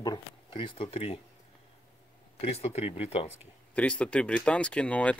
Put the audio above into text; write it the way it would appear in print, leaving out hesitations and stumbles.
303. 303 британский. 303 британский, но это.